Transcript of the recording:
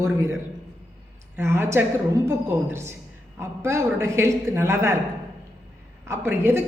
போர் வீரர். ராஜாக்கு ரொம்ப கோவம் வந்துருச்சு. அப்போ அவரோட ஹெல்த் நல்லா தான் இருக்கும். அப்புறம் எதுக்கு?